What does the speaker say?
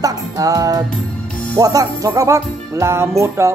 Quà tặng cho các bác là một.